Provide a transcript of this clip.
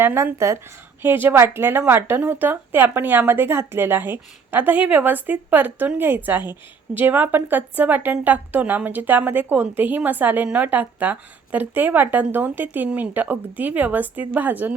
त्यानंतर हे जे वाटलेलं वाटण होतं ते आपण यामध्ये घातलेलं आहे. आता हे व्यवस्थित परतून घ्यायचं आहे. जेव्हा आपण कच्चं वाटण टाकतो ना, म्हणजे त्यामध्ये कोणतेही मसाले न टाकता, तर ते वाटण 2 ते 3 मिनटं अगदी व्यवस्थित भाजून.